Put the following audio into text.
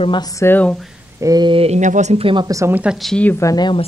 Formação. E minha avó sempre foi uma pessoa muito ativa, né? Uma